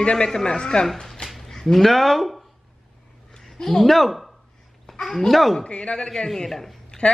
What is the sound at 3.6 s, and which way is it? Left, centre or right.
Speech, centre.